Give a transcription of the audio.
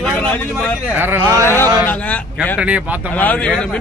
வேற கேப்டனே பார்த்த மாதிரி.